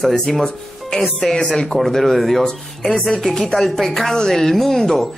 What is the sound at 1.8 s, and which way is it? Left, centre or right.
A woman's voice, centre.